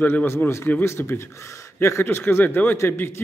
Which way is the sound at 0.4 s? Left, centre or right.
Left.